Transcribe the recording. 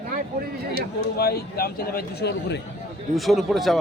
গরু ভাই দাম চাইলে ভাই 200-র উপরে। 200-র উপরে চাওয়া।